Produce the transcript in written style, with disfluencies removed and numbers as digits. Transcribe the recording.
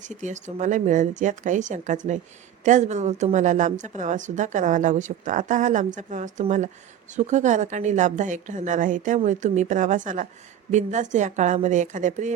यश तुम्हाला मिळेलच, यात काही शंकाच नाही. त्याचबरोबर तुम्हाला लांबचा प्रवाससुद्धा करावा लागू शकतो. आता हा लांबचा प्रवास तुम्हाला सुखकारक आणि लाभदायक ठरणार आहे. त्यामुळे तुम्ही प्रवासाला बिनधास्त या काळामध्ये एखाद्या प्रिय.